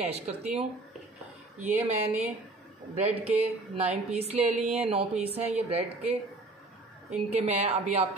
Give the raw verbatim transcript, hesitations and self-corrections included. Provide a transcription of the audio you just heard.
Mash करती हूँ। ये मैंने ब्रेड के नाइन पीस ले लिए हैं, नौ पीस हैं ये ब्रेड के। इनके मैं अभी आपके।